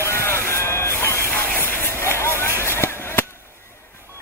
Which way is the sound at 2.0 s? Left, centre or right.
Left.